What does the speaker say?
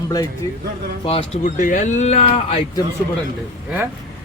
Omelette, fast food, എല്ലാ ഐറ്റംസും ഇവിടെ ഉണ്ട്.